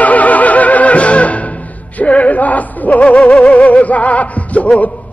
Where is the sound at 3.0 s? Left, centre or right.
Left.